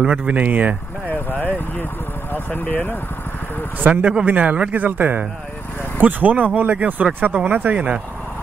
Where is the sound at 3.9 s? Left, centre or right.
Right.